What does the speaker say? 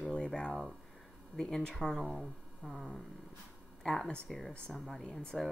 Really about the internal atmosphere of somebody. And so